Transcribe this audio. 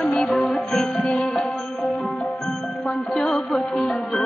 নিরুদ্দেশে Panchavati.